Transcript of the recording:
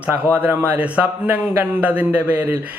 സഹോദരന്മാർ സ്വപ്നം കണ്ടതിന്റെ പേരിൽ.